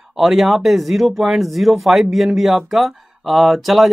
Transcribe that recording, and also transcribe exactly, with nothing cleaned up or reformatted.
और यहाँ पे zero point zero five B N B आपका आ, चला।